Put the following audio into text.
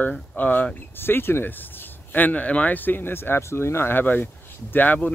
Satanists. And am I a Satanist? Absolutely not. Have I dabbled